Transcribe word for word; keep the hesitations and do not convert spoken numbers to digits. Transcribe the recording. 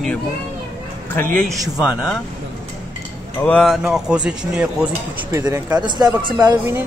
نوێ بوو، قەلیەی شڤانە. ئەوە نەوە قۆزێکی نوێ، قۆزی تورکی پێ دەرێن. کە دەست لا بەکچم با ببینین.